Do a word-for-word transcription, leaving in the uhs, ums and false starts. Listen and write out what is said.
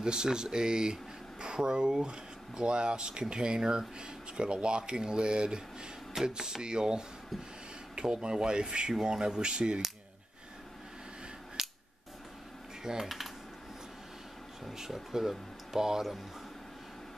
This is a Pro glass container. It's got a locking lid, good seal. Told my wife she won't ever see it again. Okay, so I'm just gonna put a bottom.